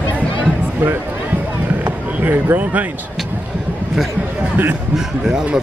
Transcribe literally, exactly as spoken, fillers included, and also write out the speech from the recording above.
But uh, growing pains. Yeah, I don't know.